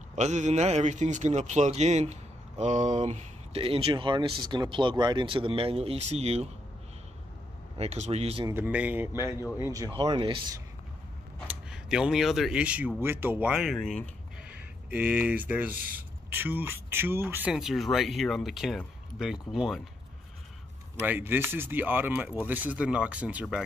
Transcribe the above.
Other than that, everything's gonna plug in. The engine harness is gonna plug right into the manual ECU, right? Because we're using the main manual engine harness. The only other issue with the wiring is there's two sensors right here on the cam, bank one, right? This is the automatic, well, this is the knock sensor back.